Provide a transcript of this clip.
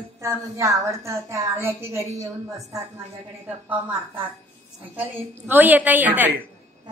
म्हणजे आवडतं, त्या आल्या की घरी येऊन बसतात, माझ्याकडे गप्पा मारतात. ऐकायला येत नाही? हो, येत आहे, येत आहे.